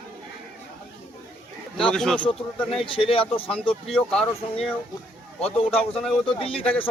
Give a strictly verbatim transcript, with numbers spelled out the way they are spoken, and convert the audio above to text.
না, কোনো শত্রুতা নেই। ছেলে এত শান্তপ্রিয়, কারোর সঙ্গে অত ওঠা বসা নয়। ও তো দিল্লি থেকে।